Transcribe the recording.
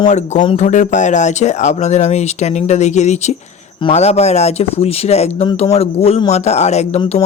গম ঠোঁটের পায়রা আছে। আপনাদের আমি স্ট্যান্ডিংটা দেখিয়ে দিচ্ছি। মাদা পায়রা আছে, ফুলশিরা একদম তোমার গোল মাথা আর একদম তোমার।